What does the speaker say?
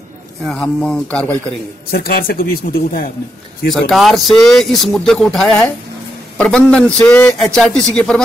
हम कार्रवाई करेंगे। सरकार से कभी इस मुद्दे को उठाया आपने? सरकार से इस मुद्दे को उठाया है, प्रबंधन से, HRTC के प्रबंधन।